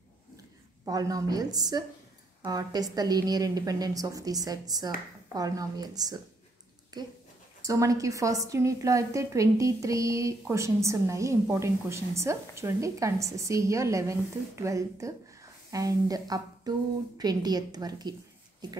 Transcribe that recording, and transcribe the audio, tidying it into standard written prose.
Polynomials, test the linear independence of the sets, polynomials. Okay, so మనకి first యూనిట్లో అయితే 23 questions ఉన్నాయి, important questions. చూడండి, can see here 11th, 12th and up to 20th వరకు. ఇక్కడ.